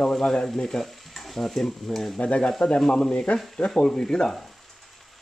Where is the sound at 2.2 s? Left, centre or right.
Left.